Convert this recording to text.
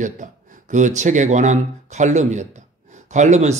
그 책에 관한 칼럼이었다. 칼럼은.